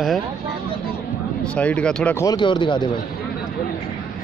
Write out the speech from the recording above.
है। साइड का थोड़ा खोल के और दिखा दे भाई।